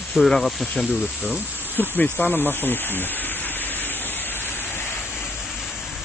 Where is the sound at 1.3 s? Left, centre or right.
Left.